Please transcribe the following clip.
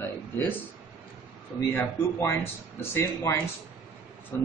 Like this. So we have 2 points, the same points. So